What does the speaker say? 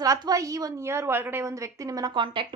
ಅಥವಾ ಈ one year ಒಳಗಡೆ ಒಂದು ವ್ಯಕ್ತಿ ನಿಮ್ಮನ್ನ ಕಾಂಟ್ಯಾಕ್ಟ್.